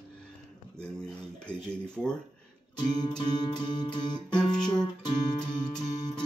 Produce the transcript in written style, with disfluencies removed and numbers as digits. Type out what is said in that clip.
Then we're on page 84. D, D, D, D, F sharp, D, D, D,